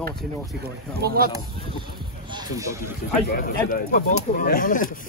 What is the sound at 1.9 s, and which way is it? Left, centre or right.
Music, centre.